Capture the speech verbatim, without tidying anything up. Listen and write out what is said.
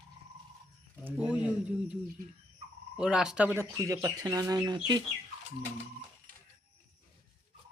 ওই ওই ওই ওই ওই। ও রাস্তা বোধহয় খুঁজে পাচ্ছে না, না নাকি? হুম।